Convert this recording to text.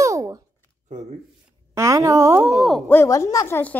Kirby. And oh. Wait, wasn't that the same?